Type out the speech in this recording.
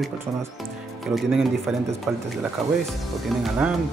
Hay personas que lo tienen en diferentes partes de la cabeza, lo tienen adelante.